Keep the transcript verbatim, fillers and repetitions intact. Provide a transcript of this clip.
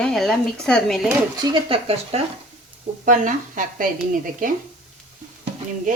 ಎಲ್ಲ ಮಿಕ್ಸ್ ಆದಮೇಲೆ ರುಚಿಗೆ ತಕ್ಕಷ್ಟು ಉಪ್ಪನ್ನು ಹಾಕ್ತಾಯಿದ್ದೀನಿ ಇದಕ್ಕೆ. ನಿಮಗೆ.